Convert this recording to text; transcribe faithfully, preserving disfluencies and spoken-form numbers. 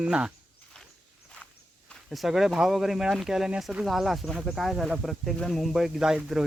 ना. हे सगळे भाव वगैरे मिळून केल्याने असं तर झालं असतं, पण आता काय झालं, प्रत्येकजण मुंबईत जायत.